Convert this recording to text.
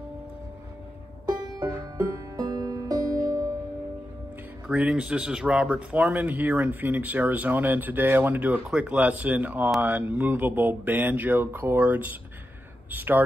Greetings, this is Robert Forman here in Phoenix, Arizona, and today I want to do a quick lesson on movable banjo chords, starting